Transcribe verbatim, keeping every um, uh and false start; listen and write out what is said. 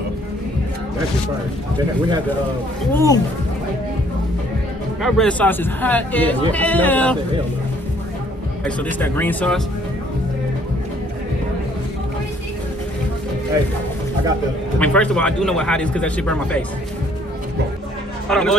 That shit fire. They had, we had the uh, Ooh. That red sauce is hot as yeah, yeah, I smelled it. I hell. All said, hell no. right, so this that green sauce. Hey, I got the, the I mean, first of all, I do know what hot is because that shit burned my face. Hold on, what